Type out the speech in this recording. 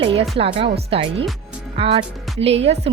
Layers లాగా వస్తాయి. ఆ లేయర్స్.